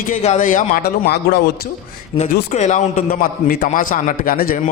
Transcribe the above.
నీకే కాదయ్యా మాటలు, మాకు కూడా వచ్చు, ఇంకా చూసుకో ఎలా ఉంటుందో మీ తమాషా అన్నట్టుగానే జగన్మోహన్.